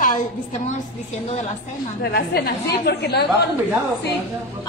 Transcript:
Estamos diciendo de la cena. De la cena, sí, porque luego Va combinado. Sí.